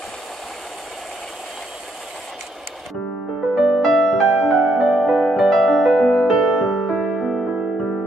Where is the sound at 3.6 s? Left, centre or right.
Centre.